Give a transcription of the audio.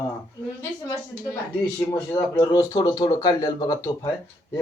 देशी म्हशीचं तूप आहे. देशी म्हशीचं आपलं रोज थोडं थोडं काढलेलं बघा तूप आहे.